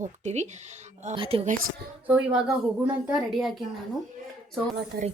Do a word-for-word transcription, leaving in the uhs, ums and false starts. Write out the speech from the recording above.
ಹೋಗ್ತೀವಿ ಆತೀವಿ guys. So ಇವಾಗ ಹೋಗೋಣ ಅಂತ ರೆಡಿ ಆಗಿ ನಾನು. ಸೊ.